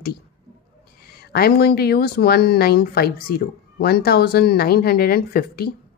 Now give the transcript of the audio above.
I am going to use 1950, 1950.